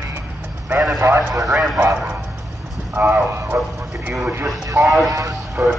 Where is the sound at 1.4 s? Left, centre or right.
Centre.